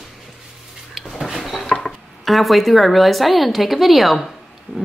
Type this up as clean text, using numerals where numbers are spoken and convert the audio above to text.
Halfway through, I realized I didn't take a video.